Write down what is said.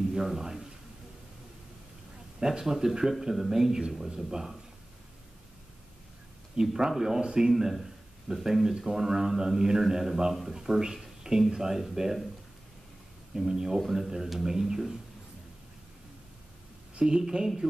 Your life. That's what the trip to the manger was about. You've probably all seen the thing that's going around on the internet about the first king-size bed. And when you open it, there's a manger. See, he came to